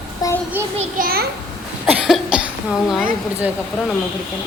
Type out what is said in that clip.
அவங்க ஆவி பிடிச்சதுக்கப்புறம் நம்ம பிடிக்கணும்.